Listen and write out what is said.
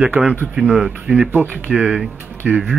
Il y a quand même toute une époque qui est vue.